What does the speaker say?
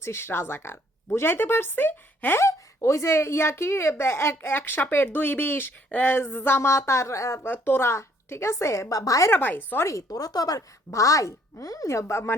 রাজাকার। বুঝাইতে পারছি? হ্যাঁ, ওই যে ইয়া কি এক সাপের দুই বিষ, জামাত আর তোরা, ঠিক আছে, ভাইরা ভাই, সরি, তোরা তো আবার ভাই, মানে।